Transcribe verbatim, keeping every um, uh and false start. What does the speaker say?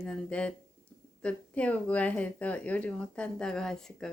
또 태우고 해서 요리 못한다고 하실 것.